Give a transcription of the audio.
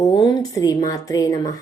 ఓం శ్రీమాత్రే నమః.